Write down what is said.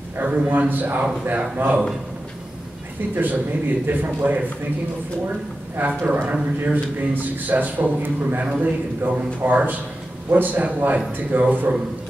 Everyone's out of that mode. I think there's maybe a different way of thinking of Ford after 100 years of being successful incrementally in building cars. What's that like to go from